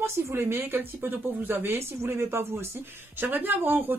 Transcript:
Si vous l'aimez, quel type de peau vous avez, si vous l'aimez pas vous aussi. J'aimerais bien avoir un retour.